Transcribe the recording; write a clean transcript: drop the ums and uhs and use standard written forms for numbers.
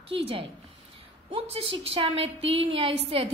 की जाए। उच्च शिक्षा में 3 या इससे अधिक।